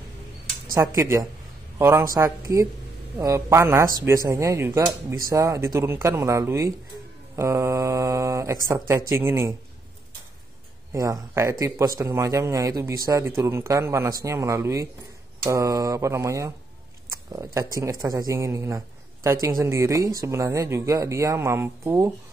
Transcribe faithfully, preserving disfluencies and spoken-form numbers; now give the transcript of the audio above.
Sakit ya. Orang sakit e, panas biasanya juga bisa diturunkan melalui e, ekstrak cacing ini. Ya, kayak tipes dan semacamnya itu bisa diturunkan panasnya melalui e, apa namanya cacing, ekstrak cacing ini. Nah, cacing sendiri sebenarnya juga dia mampu.